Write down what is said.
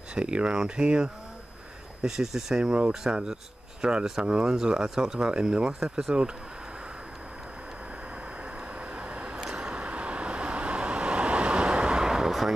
Take you around here. This is the same road, Strada San Lorenzo, that I talked about in the last episode. Well, thank